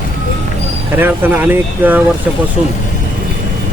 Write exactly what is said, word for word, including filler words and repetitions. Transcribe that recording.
खऱ्या अर्थानं अनेक वर्षापासून.